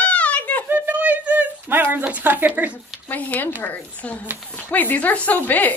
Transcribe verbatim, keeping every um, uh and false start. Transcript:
The noises! My arms are tired. My hand hurts. Wait, these are so big.